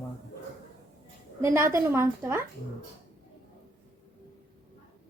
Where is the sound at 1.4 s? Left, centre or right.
Centre.